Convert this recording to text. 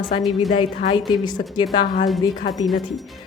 ચોમાસાની વિદાય થાય તેવી શક્યતા હાલ દેખાતી નથી.